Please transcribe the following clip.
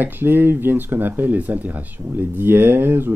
La clé viennent ce qu'on appelle les altérations, les dièses ou